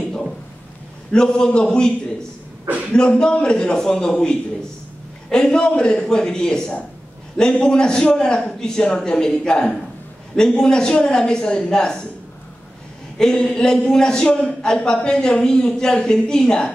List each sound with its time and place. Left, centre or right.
1.1 s a man's voice: centre
2.9 s a man's voice: centre
13.2 s a man's voice: centre